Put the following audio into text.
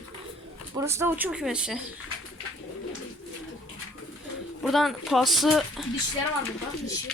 Burası da uçum kümesi. Buradan paslı Dişleri var burada. Dişi.